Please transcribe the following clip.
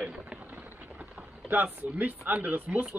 Das und nichts anderes muss